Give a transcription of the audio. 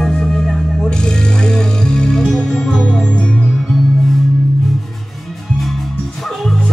없습니다. 모르겠어요. 너무 고마워.